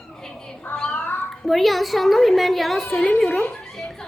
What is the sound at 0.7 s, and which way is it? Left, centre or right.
Cat, centre.